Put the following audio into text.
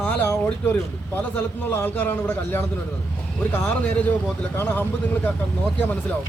4 auditorium ഉണ്ട്. പല സ്ഥലത്തു നിന്നുള്ള ആൾക്കാരാണ് ഇവിടെ കല്യാണത്തിന് വരുന്നത്. ഒരു കാറ് നേരെ പോകത്തില്ല. കാരണം ഹമ്പ് നിങ്ങൾ നോക്കിയാൽ മനസ്സിലാവും.